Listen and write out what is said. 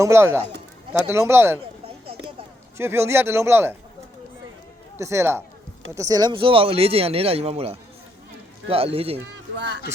လုံးဘယ်လောက်လဲဒါတစ်လုံးဘယ်လောက်လဲရွှေဖရုံသီးကတစ်လုံးဘယ်လောက်လဲ10လား။10လည်းမစိုးပါဘူးအလေးချိန်ကနေတာကြီးမမို့လား။သူကအလေးချိန် သူက။